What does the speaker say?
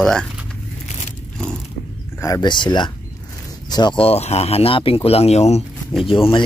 Oh, nag-harvest sila. So ako, hahanapin ko lang yung medyo mali.